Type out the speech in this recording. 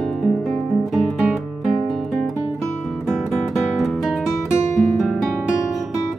(no speech)